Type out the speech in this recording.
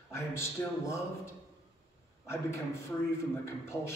I am still loved. I become free from the compulsion.